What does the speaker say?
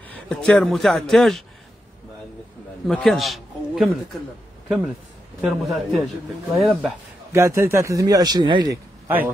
التيرمو تاع التاج ما كانش، كملت كملت التيرمو تاع التاج، الله يربح. قاعد تاع 320 هاي ليك هاي.